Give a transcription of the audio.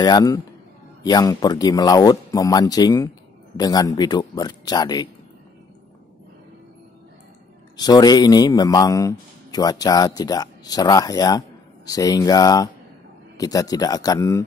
Nelayan yang pergi melaut memancing dengan biduk bercadik. Sore ini memang cuaca tidak cerah ya, sehingga kita tidak akan